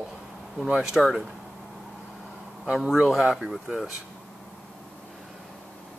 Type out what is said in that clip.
When I started. I'm real happy with this.